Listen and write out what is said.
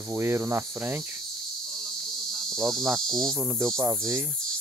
Voeiro na frente, logo na curva, não deu para ver.